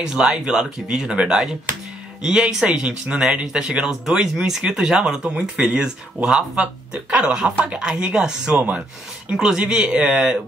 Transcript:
Mais live lá do que vídeo, na verdade. E é isso aí, gente. No Nerd a gente tá chegando aos 2 mil inscritos já, mano. Eu tô muito feliz. O Rafa... Cara, o Rafa arregaçou, mano. Inclusive,